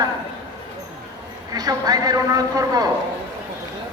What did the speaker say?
কৃষক ভাইদের অনুরোধ করব।